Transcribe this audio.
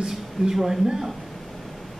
Is right now.